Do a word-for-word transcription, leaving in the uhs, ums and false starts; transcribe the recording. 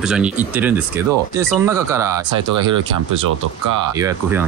プ場に行ってるんですけど、で、その中からサイトが広いキャンプ場とか予約不要の。